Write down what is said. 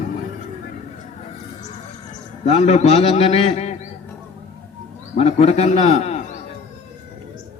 దానిలో భాగంగానే మన కొడకండ్ల.